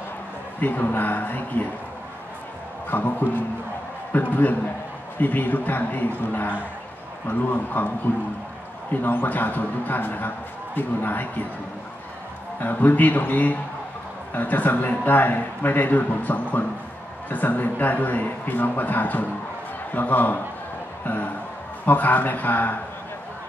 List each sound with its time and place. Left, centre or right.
0.6 s a man's voice: left
2.9 s a man's voice: left
9.0 s a man's voice: left
12.5 s a man's voice: left